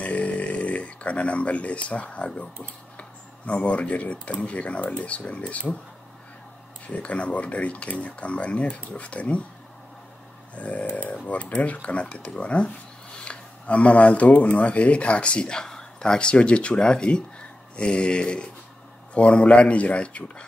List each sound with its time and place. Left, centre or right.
0.0 s snoring: left
3.0 s speech: left
6.9 s speech: left
10.5 s speech: left